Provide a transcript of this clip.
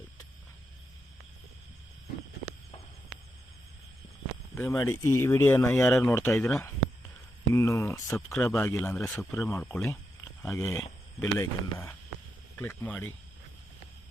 ದಯಮಾಡಿ ಈ ವಿಡಿಯೋನ ಯಾರ್ಯಾರು ನೋಡ್ತಾ ಇದ್ದೀರಾ, ಇನ್ನೂ ಸಬ್ಸ್ಕ್ರೈಬ್ ಆಗಿಲ್ಲ ಅಂದರೆ ಸಬ್ಸ್ಕ್ರೈಬ್ ಮಾಡ್ಕೊಳ್ಳಿ. ಹಾಗೆ ಬೆಲ್ಲೈಕನ್ನ ಕ್ಲಿಕ್ ಮಾಡಿ.